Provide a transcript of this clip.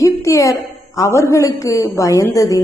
எகிப்தியர் அவர்களுக்கு பயந்ததினால்.